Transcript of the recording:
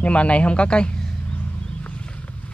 Nhưng mà này không có cây.